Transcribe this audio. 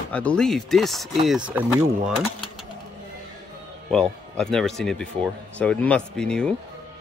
I believe this is a new one. Well, I've never seen it before, so it must be new.